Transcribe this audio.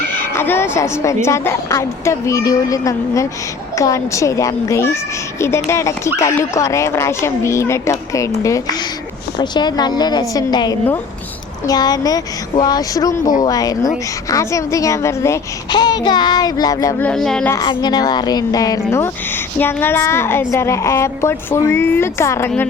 അത് സസ്പെൻസ്, അത് അടുത്ത വീഡിയോയിൽ ഞങ്ങൾ കാണിച്ചു തരാം ഗൈസ്. ഇതിന്റെ ഇടയ്ക്ക് കല്ല് കുറേ പ്രാവശ്യം വീണിട്ടൊക്കെ ഉണ്ട്. പക്ഷേ നല്ല രസമുണ്ടായിരുന്നു. ഞാൻ വാഷ്റൂം പോവായിരുന്നു. ആ സമയത്ത് ഞാൻ വെറുതെ "ഹേ ഗായ്, blah blah blah blah" അങ്ങനെ പറയുന്നുണ്ടായിരുന്നു. ഞങ്ങളാ എന്താ പറയുക, എയർപോർട്ട് ഫുള്ള് കറങ്ങുന്നുണ്ട്.